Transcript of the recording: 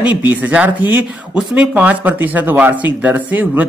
यानी 20,000 थी, उसमें 5% वार्षिक दर से वृद्धि।